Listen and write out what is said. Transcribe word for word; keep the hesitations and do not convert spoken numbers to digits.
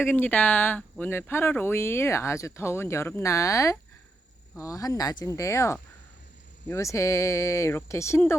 입니다. 오늘 팔월 오일 아주 더운 여름날 어, 한낮인데요. 요새 이렇게 신도